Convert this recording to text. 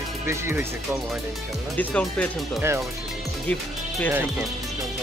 বেশি হয়েছে, কম হয় না ইনশাআল্লাহ। ডিসকাউন্ট পেয়েছেন তো? হ্যাঁ, অবশ্যই। গিফট পেয়েছেন তো? ডিসকাউন্ট।